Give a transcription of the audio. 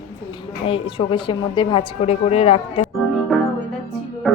এই শোকেসের মধ্যে ভাঁজ করে করে রাখতে। ওয়েদার ছিল।